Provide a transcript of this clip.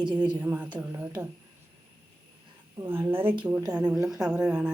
20 രൂപ മാത്രമേ ഉള്ളൂ കേട്ടോ. വളരെ ക്യൂട്ടാണ് ഇവളുടെ ഫ്ലവർ കാണാൻ.